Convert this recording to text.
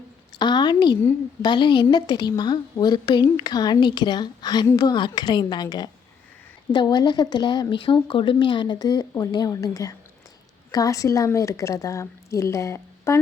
ஆணின் பலம் என்ன தெரியுமா? ஒரு பெண் காணிக்கிற அன்பும் அக்கறையும் தாங்க. இந்த உலகத்தில் மிகவும் கொடுமையானது ஒன்றே ஒன்றுங்க, காசு இல்லாமல் இருக்கிறதா, இல்லை.